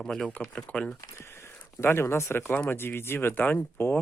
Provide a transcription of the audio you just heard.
Мальовка прикольна. Далі у нас реклама DVD видань по.